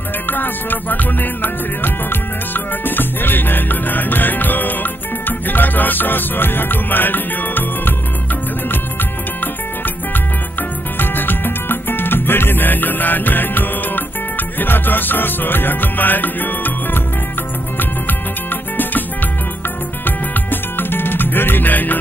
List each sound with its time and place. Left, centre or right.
0.3 s music: left
11.0 s music: left
20.1 s music: left